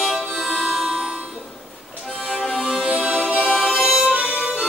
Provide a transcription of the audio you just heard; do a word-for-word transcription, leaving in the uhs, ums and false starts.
(no speech)